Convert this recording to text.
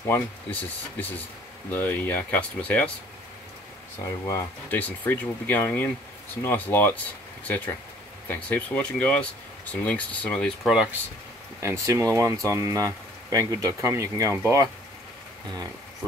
One, this is the customer's house. So decent fridge will be going in, some nice lights, etc. Thanks heaps for watching, guys. Some links to some of these products and similar ones on banggood.com you can go and buy. For